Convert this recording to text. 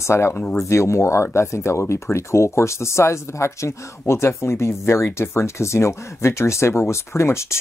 Slide out and reveal more art. I think that would be pretty cool. Of course, the size of the packaging will definitely be very different because, you know, Victory Saber was pretty much